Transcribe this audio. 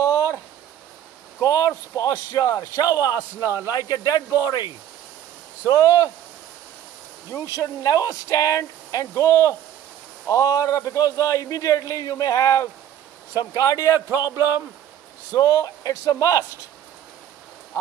Corpse posture, Shavasana, like a dead body. So you should never stand and go, or because immediately you may have some cardiac problem. So it's a must.